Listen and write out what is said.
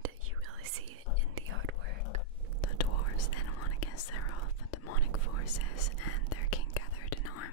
You really see it in the artwork. The dwarves then won against Zeroth, the demonic forces, and their king gathered an army.